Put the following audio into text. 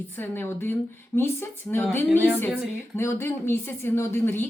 Це не один місяць, не один І не один рік. місяць, Не один місяць і не один рік.